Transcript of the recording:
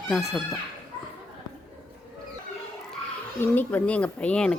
தான் சத்தம். இன்றைக்கி வந்து எங்கள் பையன் எனக்கு.